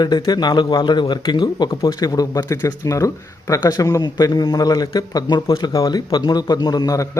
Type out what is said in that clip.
అయితే 4 already working, ఒక post ఇప్పుడు భర్తీ చేస్తున్నారు. ప్రకాశంలో 38 మండలాలు అయితే 13 పోస్టులు కావాలి, 13 13 ఉన్నారు అక్కడ.